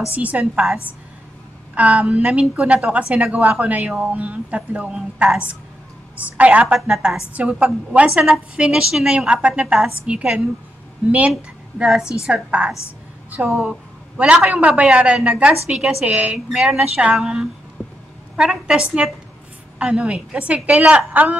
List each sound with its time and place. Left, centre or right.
0.1 s a woman's voice: right
1.8 s a woman's voice: right
6.1 s a woman's voice: right
11.8 s a woman's voice: centre
14.3 s a woman's voice: right
17.8 s vehicle: left
18.3 s a woman's voice: centre; by 21.4 s right